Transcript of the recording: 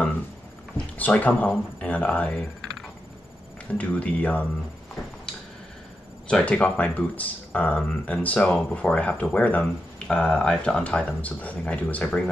So I come home and I do the, so I take off my boots, and so before I have to wear them, I have to untie them. So the thing I do is I bring